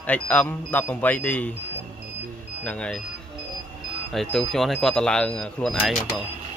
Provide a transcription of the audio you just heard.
XM 18D ហ្នឹងហើយហើយទូភ្ញាស់នេះគាត់តឡើងខ្លួនឯងបងប្អូន។